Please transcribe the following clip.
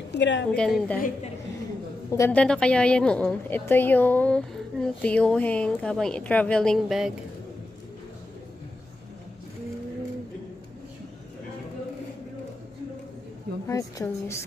Grabe. Ang ganda. Ang ganda na kaya yan, oo. Ito yung, ano to, yoheng, kabang traveling bag. Park.